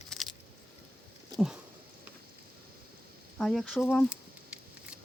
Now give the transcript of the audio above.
О. А якщо вам